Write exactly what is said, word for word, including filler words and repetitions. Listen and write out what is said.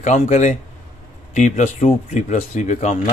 काम करें T plus two T plus three पे काम ना।